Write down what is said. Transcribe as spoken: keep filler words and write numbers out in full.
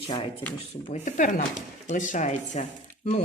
Між собою. Тепер нам лишається нуль.